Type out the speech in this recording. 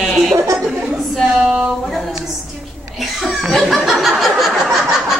So why don't we just do Q&A?